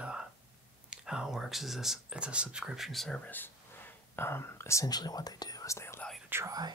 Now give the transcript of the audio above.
How it works is this: it's a subscription service. Essentially what they do is they allow you to try.